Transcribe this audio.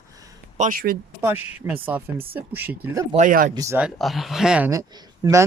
Baş ve baş mesafemiz ise bu şekilde, bayağı güzel araba yani. Ben